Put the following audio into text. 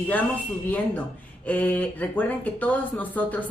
Sigamos subiendo. Recuerden que todos nosotros